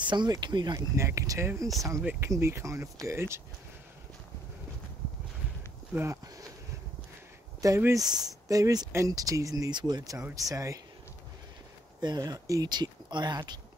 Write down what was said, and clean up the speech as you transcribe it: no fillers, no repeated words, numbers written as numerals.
Some of it can be like negative and some of it can be kind of good. But there is entities in these woods, I would say. There are ET. I had.